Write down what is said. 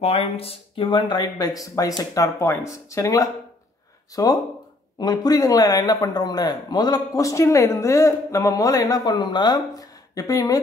Points given right bisector points. சரிங்களா? So உங்களுக்கு புரியுதுங்களா நான் என்ன பண்ணுறோம்னு? முதல்ல கொஸ்டின்ல இருந்து நம்ம முதல்ல என்ன பண்ணணும்னா, எப்பயுமே